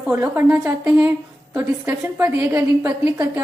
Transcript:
Follow करना चाहते हैं तो डिस्क्रिप्शन पर दिए गए लिंक पर क्लिक करके।